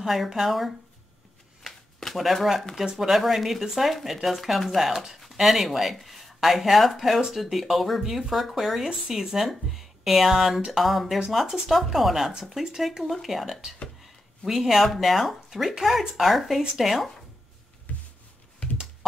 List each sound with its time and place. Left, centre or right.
0.0 s speech: centre
1.6 s shuffling cards: centre
2.7 s speech: centre
17.9 s a sound: left